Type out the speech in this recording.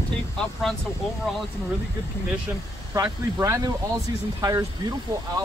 Tape up front, so overall it's in really good condition. Practically brand new all-season tires, beautiful.